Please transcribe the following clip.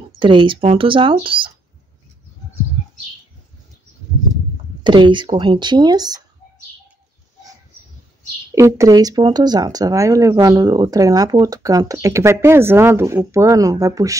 Três pontos altos. Três correntinhas. E três pontos altos. Vai eu levando o trem lá pro outro canto. É que vai pesando o pano, vai puxando.